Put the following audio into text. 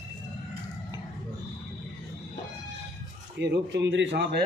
ये रूपचंद्री सांप है।